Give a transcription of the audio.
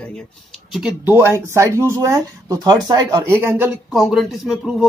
जाएंगे। क्योंकि दो साइड यूज हुए हैं तो थर्ड साइड और एक एंगल कॉन्ग्रुएंट इसमें प्रूव हो।